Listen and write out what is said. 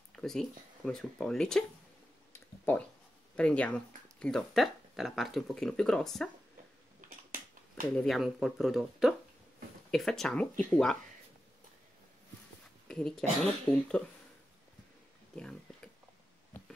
Così come sul pollice. Poi prendiamo il dotter dalla parte un pochino più grossa, preleviamo un po' il prodotto e facciamo i pois che richiamano appunto, vediamo perché.